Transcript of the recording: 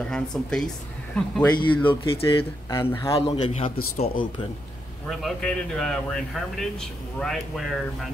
Handsome face. Where you located and how long have you had the store open? We're located, we're in Hermitage, right where Mount